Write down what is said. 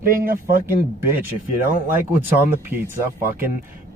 Being a fucking bitch. If you don't like what's on the pizza, fucking